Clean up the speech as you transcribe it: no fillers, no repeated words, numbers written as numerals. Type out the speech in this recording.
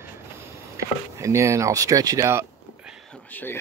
And then I'll stretch it out. I'll show you.